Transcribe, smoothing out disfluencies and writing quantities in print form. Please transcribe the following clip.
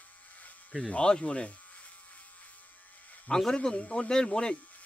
그지? 아, 시원해. 안 그래도 내일 모레.